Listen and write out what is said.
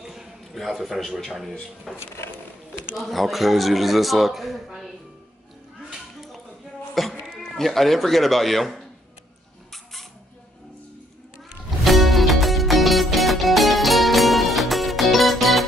You have to finish it with Chinese. How cozy does this look? Yeah, I didn't forget about you.